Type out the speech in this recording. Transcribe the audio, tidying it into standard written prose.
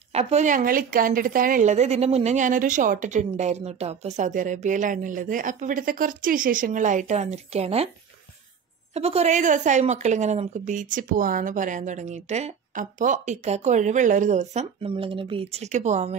അപ്പോൾ ഞങ്ങൾ ഇക്കാന്റെ അടുത്താണ് ഉള്ളത്. ഇതിന്റെ മുന്നേ ഞാനൊരു ഷോർട്ട് ഇട്ടിട്ടുണ്ടായിരുന്നു കേട്ടോ. അപ്പോൾ സൗദി അറേബ്യയിലാണുള്ളത്. അപ്പോൾ ഇവിടുത്തെ കുറച്ച് വിശേഷങ്ങളായിട്ട് വന്നിരിക്കുകയാണ്. അപ്പോൾ കുറേ ദിവസമായി മക്കളിങ്ങനെ നമുക്ക് ബീച്ചിൽ പോകാമെന്ന് പറയാൻ തുടങ്ങിയിട്ട്. അപ്പോൾ ഇക്കാക്ക് ഒഴിവുള്ളൊരു ദിവസം നമ്മളിങ്ങനെ ബീച്ചിലേക്ക് പോകാൻ.